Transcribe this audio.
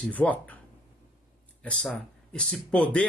Voto, esse poder.